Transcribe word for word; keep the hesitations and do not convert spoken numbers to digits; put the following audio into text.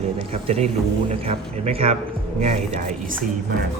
เลยนะครับ จะได้รู้นะครับ เห็นไหมครับ ง่ายดาย easy มาก